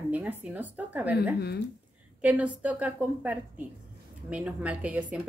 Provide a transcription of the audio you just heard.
También así nos toca, ¿verdad? Que nos toca compartir. Menos mal que yo siempre